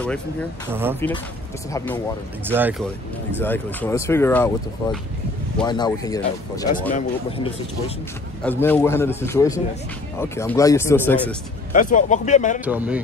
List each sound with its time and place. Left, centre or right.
0.0 s a man's voice: centre
2.4 s speech: centre
3.4 s a man's voice: centre
5.7 s a man's voice: centre
8.5 s a man's voice: centre
11.7 s speech: left
12.6 s speech: centre